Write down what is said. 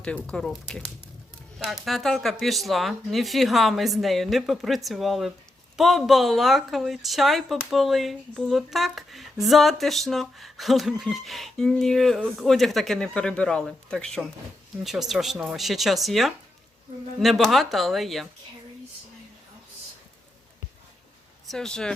У коробки. Так, Наталка пішла. Ніфіга ми з нею не попрацювали. Побалакали, чай попили. Було так затишно, але ми ні, одяг таки не перебирали. Так що нічого страшного, ще час є. Небагато, але є. Це вже.